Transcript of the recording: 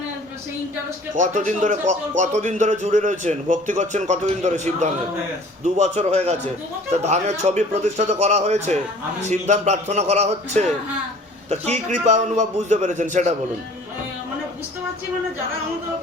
সেই ইন্টারেস্টে। কতদিন ধরে জুড়ে রয়েছেন, ভক্তি করছেন কতদিন ধরে শিবধামে? 2 বছর হয়ে গেছে। তো ধামের ছবি প্রতিষ্ঠা তো করা হয়েছে, শিবধাম প্রার্থনা করা হচ্ছে, তা কি কৃপা অনুভব বুঝতে পেরেছেন সেটা বলুন। মানে বুঝতে পারছি, মানে যারা আমাদের।